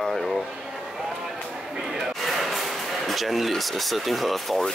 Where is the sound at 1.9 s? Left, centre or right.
Centre.